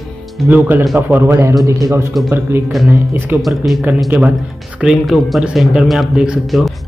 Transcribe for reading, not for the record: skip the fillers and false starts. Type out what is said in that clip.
Blue colour का forward arrow दिखेगा, उसके ऊपर क्लिक करना है। इसके ऊपर क्लिक करने के बाद स्क्रीन के ऊपर सेंटर में आप देख सकते हो।